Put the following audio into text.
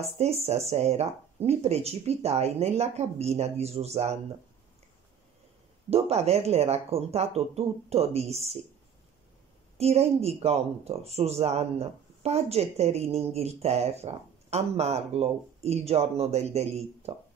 Stessa sera mi precipitai nella cabina di Susanna. Dopo averle raccontato tutto, dissi: Ti rendi conto, Susanna, Paget era in Inghilterra, a Marlow, il giorno del delitto.